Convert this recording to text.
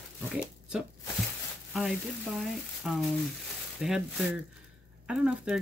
Okay, so I did buy, they had their, I don't know if they're